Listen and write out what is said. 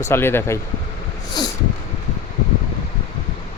চালিয়ে দেখাই।